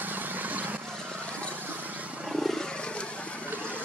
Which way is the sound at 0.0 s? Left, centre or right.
Right.